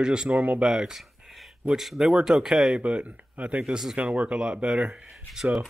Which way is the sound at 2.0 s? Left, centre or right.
Centre.